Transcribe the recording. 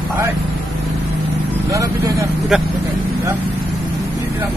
Hai. Udah ada videonya? Udah. Oke, ya. Ini tidak.